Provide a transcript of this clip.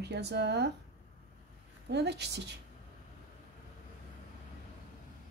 Yazaq. Buna da kiçik.